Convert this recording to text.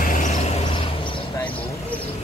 Tay 4.